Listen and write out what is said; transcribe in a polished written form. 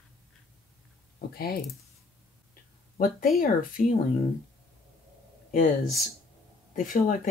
Okay. What they are feeling is they feel like they